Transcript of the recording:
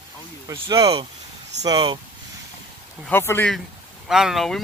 Oh, yeah. For sure. So, hopefully, I don't know. We